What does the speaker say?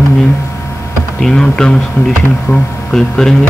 तीनों terms condition को click करेंगे।